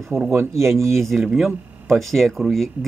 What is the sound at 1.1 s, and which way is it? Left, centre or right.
Speech, centre.